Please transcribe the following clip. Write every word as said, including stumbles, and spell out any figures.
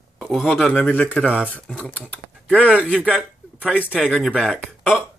Well, hold on, let me lick it off. Girl, you've got price tag on your back. Oh,